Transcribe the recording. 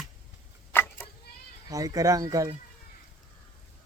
हाय करा अंकल.